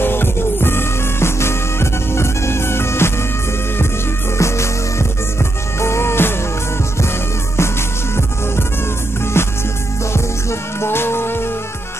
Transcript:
Come on.